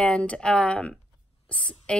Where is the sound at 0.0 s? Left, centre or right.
Left.